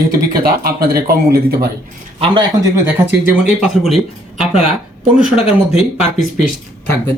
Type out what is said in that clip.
যেহেতু বিক্রেতা, আপনাদের কম মূল্যে দিতে পারি। আমরা এখন যেগুলো দেখাচ্ছি, যেমন এই পাথরগুলি আপনারা 1500 টাকার মধ্যেই per piece piece থাকবেন।